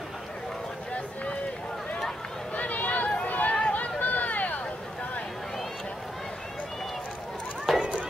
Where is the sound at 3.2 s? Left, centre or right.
Left.